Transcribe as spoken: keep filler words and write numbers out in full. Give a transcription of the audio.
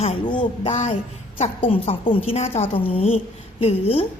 ถ่ายรูปได้จากปุ่ม สอง ปุ่มที่หน้าจอตรงนี้ หรือ